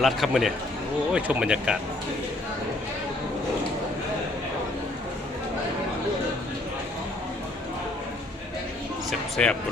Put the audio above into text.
รัดครับมื้อนี้โอ้ยชมบรรยากาศ แซ่บๆ